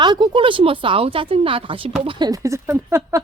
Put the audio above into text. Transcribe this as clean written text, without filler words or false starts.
아, 거꾸로 심었어. 아우, 짜증나. 다시 뽑아야 되잖아.